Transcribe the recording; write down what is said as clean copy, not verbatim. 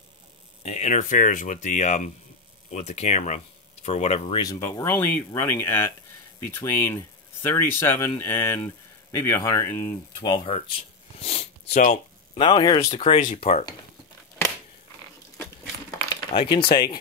It interferes with the camera for whatever reason, but we're only running at between 37 and maybe 112 hertz. So now here's the crazy part. I can take